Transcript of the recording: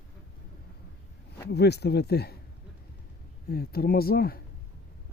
Виставити тормоза.